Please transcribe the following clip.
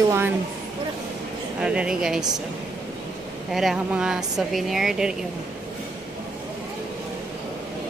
One. Ara diri guys. Ada ang mga souvenir diri.